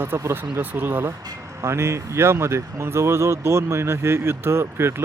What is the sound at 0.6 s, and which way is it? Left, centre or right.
Speech, right.